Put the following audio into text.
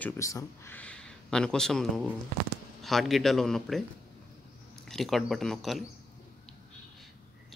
చూపిస్తాను. దానికోసం నువ్వు హార్ట్ గిడ్డలో ఉన్నప్పుడే రికార్డ్ బటన్ నొక్కాలి.